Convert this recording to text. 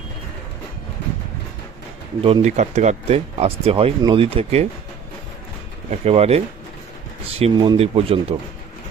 দণ্ডি কাটতে কাটতে আসতে হয় নদী থেকে একেবারে শিব মন্দির পর্যন্ত।